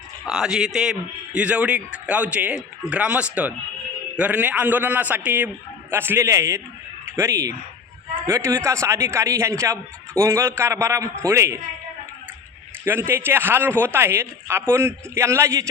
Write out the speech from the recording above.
आज इथे इजवडी गावचे ग्रामस्थ धरणे आंदोलनासाठी असलेले आहेत. घरी गट विकास अधिकारी ह्यांच्या भोंगळ कारभारामुळे जनतेचे हाल होत आहेत. आपण यांना.